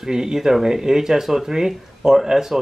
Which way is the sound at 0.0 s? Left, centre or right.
Centre.